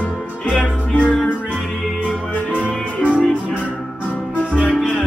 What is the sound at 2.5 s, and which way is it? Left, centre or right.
Music, left.